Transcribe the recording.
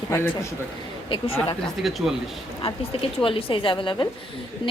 2100 টাকা। 2100 টাকা। 38 থেকে 44। 38 থেকে 44 সাইজ অ্যাভেলেবেল।